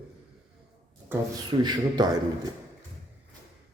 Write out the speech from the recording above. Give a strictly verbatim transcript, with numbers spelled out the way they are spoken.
Qaz su işığı daimidir.